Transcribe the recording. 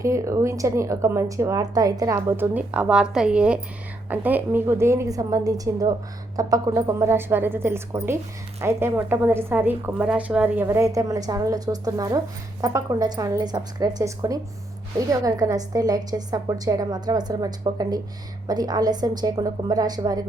ఊహించని ఒక మంచి వార్త అయితే రాబోతుంది. ఆ వార్త అంటే మీకు దేనికి సంబంధించిందో తప్పకుండా కుంభరాశి వారు అయితే తెలుసుకోండి. అయితే మొట్టమొదటిసారి కుంభరాశి వారు ఎవరైతే మన ఛానల్లో చూస్తున్నారో తప్పకుండా ఛానల్ని సబ్స్క్రైబ్ చేసుకొని వీడియో కనుక నచ్చితే లైక్ చేసి సపోర్ట్ చేయడం మాత్రం అసలు మర్చిపోకండి. మరి ఆలస్యం చేయకుండా కుంభరాశి వారి